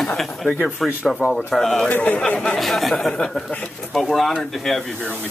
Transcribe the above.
They give free stuff all the time away. But we're honored to have you here, and we